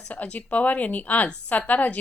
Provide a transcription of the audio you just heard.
असं अजित पवार यांनी आज सातारा.